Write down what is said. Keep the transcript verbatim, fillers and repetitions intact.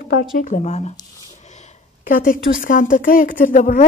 پارچەیەک لەمانە. کاتێک two secant ەکە یەکتر دەبڕن.